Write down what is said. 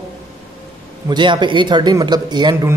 मुझे यहाँ पे A13 मतलब AN ढूंढना।